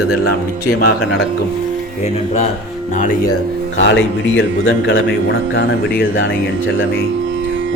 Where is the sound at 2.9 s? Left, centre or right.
Left.